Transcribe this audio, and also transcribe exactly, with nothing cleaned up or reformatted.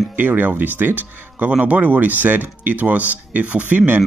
Area of the state, Governor Oborevwori said it was a fulfillment.